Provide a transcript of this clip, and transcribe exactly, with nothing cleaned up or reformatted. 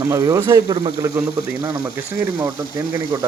நம்ம விவசாய பெருமக்களுக்கு வந்து பார்த்திங்கன்னா நம்ம கிருஷ்ணகிரி மாவட்டம் தேன்கனிக்கோட்டை.